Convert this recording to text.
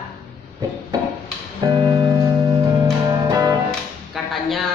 Katanya.